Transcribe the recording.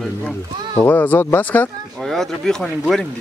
آقای آزاد بس کرد؟ آیات رو بخوانیم بریم دیگه.